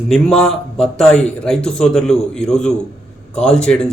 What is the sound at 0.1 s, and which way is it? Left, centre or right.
A man's voice, centre.